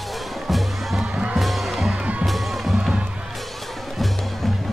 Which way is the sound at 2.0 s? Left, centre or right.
Right.